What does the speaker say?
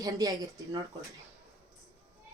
ಹಂದಿ ಆಗಿರ್ತೀವಿ, ನೋಡ್ಕೊಳ್ರಿ.